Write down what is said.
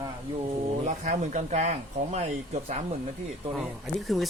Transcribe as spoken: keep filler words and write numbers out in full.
อยู่ราคาหมื่นกลางๆ ของใหม่เกือบสามหมื่นนะพี่ตัวนี้ อ๋ออันนี้คือมือ